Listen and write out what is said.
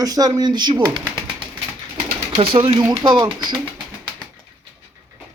Göstermeyen dişi bu. Kasada yumurta var kuşun.